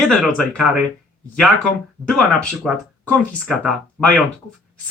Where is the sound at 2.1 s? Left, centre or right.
Centre.